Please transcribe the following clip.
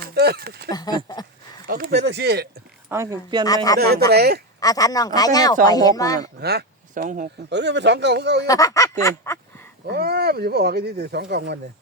เอาก็เป็นจังซี่ เอาสิเปลี่ยนใหม่ อาถรรพ์ เด้อตัวไหน อาถรรพ์น้องขายาวข่อยเห็นว่า ฮะ 26 เออเป็นสองเก้าคือเก่าอยู่ เต้ โอ้ยมันจะบ่ออกกันที่สองเก้างวดนี่